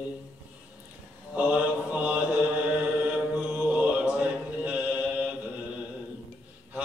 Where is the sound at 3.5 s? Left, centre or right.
Centre.